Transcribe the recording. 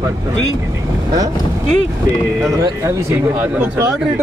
کی؟ ہیں؟ کی؟ ایہہ وی سین وکھا دینا۔ کارڈ ریڈر۔